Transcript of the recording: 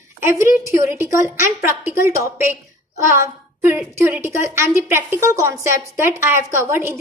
Every theoretical and practical topic, theoretical and the practical concepts that I have covered in